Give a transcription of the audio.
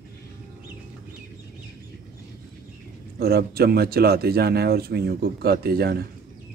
और अब चम्मच चलाते जाना है और सेवइयों को पकाते जाना है।